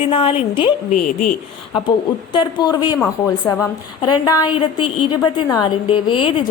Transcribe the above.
2024-ന്റെ വേദി. അപ്പോൾ ഉത്തർ പൂർവി മഹോത്സവം 2024-ന്റെ വേദി.